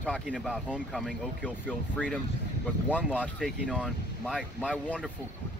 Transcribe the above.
Talking about homecoming, Oak Hill Field Freedom with one loss taking on my wonderful